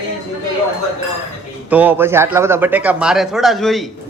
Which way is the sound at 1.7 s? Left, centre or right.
Centre.